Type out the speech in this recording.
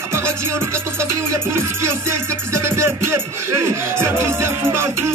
Pagodinho, eu nunca tô sozinho e é por isso que eu sei, se eu quiser beber eu bebo. E se eu quiser fumar eu fumo.